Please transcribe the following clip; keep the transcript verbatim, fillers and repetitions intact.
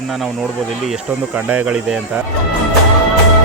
ನಾವು ನೋಡ್ಬೋದು ಇಲ್ಲಿ ಎಷ್ಟೊಂದು ಕಂದಾಯಗಳಿದೆ ಅಂತ.